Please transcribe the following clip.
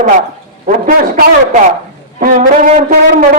उद्देश काय होता की इंग्रजांच्यावर लढत.